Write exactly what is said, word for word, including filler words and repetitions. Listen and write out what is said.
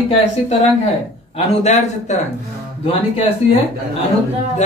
कैसी तरंग है? अनुदैर्ध्य तरंग। ध्वनि कैसी है? अनुदैर्ध्य।